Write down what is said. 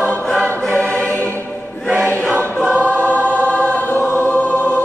Cantem, venham todos.